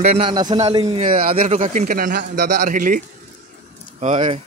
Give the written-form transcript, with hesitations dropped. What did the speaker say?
ᱱᱚᱰᱮ ᱱᱟᱦᱟᱜ ᱱᱟᱥᱮᱱᱟᱜ ᱞᱤᱧ ᱟᱫᱮᱨ ᱦᱚᱴᱚ ᱠᱟᱹᱠᱤᱱ ᱠᱟᱱᱟ ᱱᱟᱦᱟᱜ ᱫᱟᱫᱟ ᱟᱨ ᱦᱤᱞᱤ᱾ ᱦᱳᱭ᱾